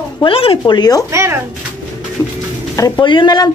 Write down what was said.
Walang repolyo? Meron. Repolyo na lang.